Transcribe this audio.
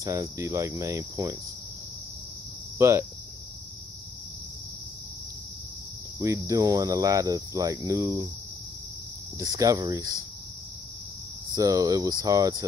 Sometimes be like main points. But we doing a lot of like new discoveries, so it was hard to